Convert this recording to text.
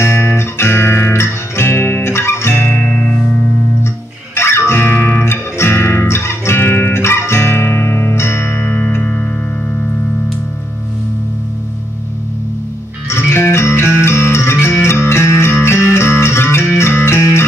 (no speech)